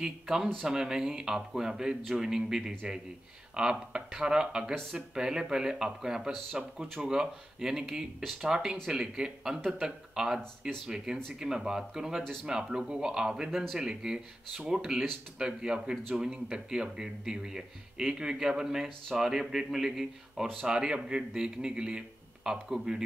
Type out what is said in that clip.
कि कम समय में ही आपको यहाँ पे ज्वाइनिंग भी दी जाएगी। आप 18 अगस्त से पहले पहले आपका यहाँ पर सब कुछ होगा, यानी कि स्टार्टिंग से लेके अंत तक आज इस वैकेंसी की मैं बात करूंगा, जिसमें आप लोगों को आवेदन से लेके शॉर्ट लिस्ट तक या फिर ज्वाइनिंग तक की अपडेट दी हुई है। एक विज्ञापन में सारी अपडेट मिलेगी और सारी अपडेट देखने के लिए आपको वीडियो।